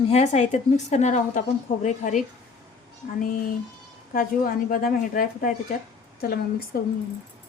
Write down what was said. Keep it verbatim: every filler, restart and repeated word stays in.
ह्या साहित्यात मिक्स करणार आहोत आपण खोबरे, खारीक आणि काजू आणि बदाम, हे ड्रायफ्रूट आहे त्याच्यात. चला मग मिक्स करून घेऊ.